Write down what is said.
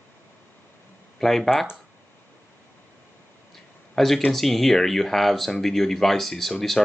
Playback. As you can see here, you have some video devices. So these are